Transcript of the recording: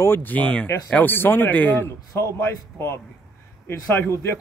Todinha. É o sonho dele. Só o mais pobre. Ele se ajudou.